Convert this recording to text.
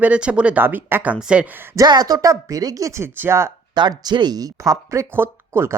বেড়েছে বলে দাবি একাংশের, যা এতটা বেড়ে গিয়েছে যা তার জেরেই ফাঁপড়ে খোদ কলকাতা।